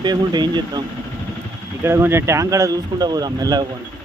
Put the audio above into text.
లేకుంటే ఏం చేద్దాం, ఇక్కడ కొంచెం ట్యాంక్ అక్కడ చూసుకుంటా పోదాం మెల్లగా పోనీ.